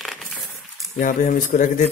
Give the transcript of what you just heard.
यहाँ पे हम इसको रख देते।